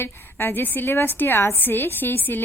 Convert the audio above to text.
যে সিলেবাসটি আছে সেই।